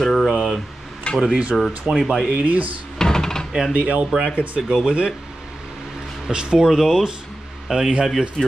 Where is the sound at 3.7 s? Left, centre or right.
Right.